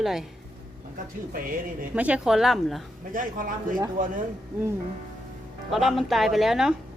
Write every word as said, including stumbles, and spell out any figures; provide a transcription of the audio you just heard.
อะไร มันก็ชื่อเป๋นี่เลย ไม่ใช่คอลัมน์เหรอ ไม่ใช่คอลัมน์อีกตัวนึง อืมคอลัมน์มันตายไปแล้วเนาะ